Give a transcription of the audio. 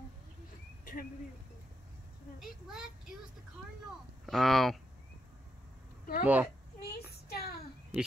It left. It was the cardinal. Oh. Well, Mister. You